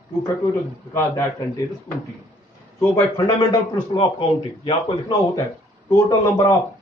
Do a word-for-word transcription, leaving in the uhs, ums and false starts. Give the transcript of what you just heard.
Two factorial because that contains two T. So by fundamental principle of counting, ये आपको लिखना होता है, total number of.